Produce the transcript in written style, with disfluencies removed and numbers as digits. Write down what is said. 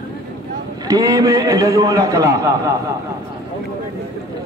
Team Lajwana कला।